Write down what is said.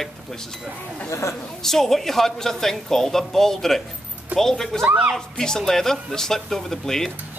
To places with. So what you had was a thing called a baldric. Baldric was a large piece of leather that slipped over the blade.